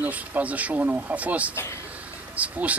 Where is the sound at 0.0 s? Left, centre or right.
Right.